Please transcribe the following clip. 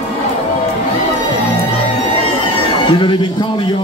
You know, they've been calling you.